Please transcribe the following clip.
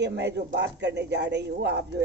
मैं जो बात करने जा रही हूँ, आप जो।